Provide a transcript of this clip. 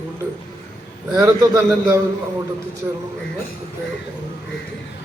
കൊണ്ട് നേരത്തെ തന്നെ എല്ലാവരും അങ്ങോട്ട് എത്തിച്ചേരണം എന്ന് പ്രത്യേകം ഓർമ്മപ്പെടുത്തി.